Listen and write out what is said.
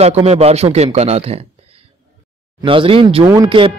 इलाकों में बारिशों के इम्कानात हैं। नाजरीन, जून के।